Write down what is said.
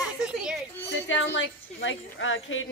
Sit down like Caden.